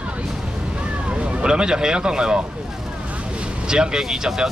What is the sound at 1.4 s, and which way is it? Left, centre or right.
Speech, centre.